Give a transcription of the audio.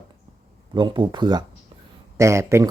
หลวงปู่เผือก แต่เป็น